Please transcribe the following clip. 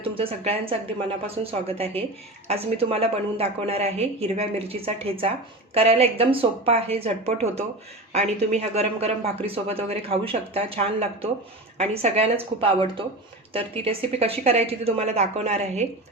तुमचं सगळ्यांचं अगदी मनापासून स्वागत आहे. आज मी तुम्हाला बनवून दाखवणार आहे हिरव्या मिरचीचा ठेचा. करायला एकदम सोपा आहे, झटपट होतो आणि तुम्ही ह्या गरम गरम भाकरीसोबत वगैरे खाऊ शकता, छान लागतो आणि सगळ्यांनाच खूप आवडतो. तर ती रेसिपी कशी करायची ती तुम्हाला दाखवणार आहे.